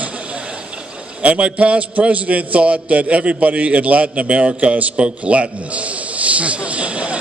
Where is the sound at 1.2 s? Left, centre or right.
Right.